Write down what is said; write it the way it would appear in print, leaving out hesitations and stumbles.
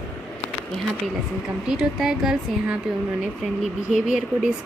यहाँ पे lesson complete होता है गर्ल्स। यहाँ पे उन्होंने फ्रेंडली बिहेवियर को।